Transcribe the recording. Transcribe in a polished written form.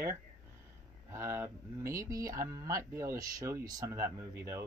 Maybe I might be able to show you some of that movie, though.